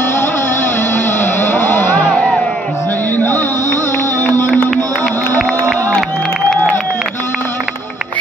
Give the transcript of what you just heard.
زینا.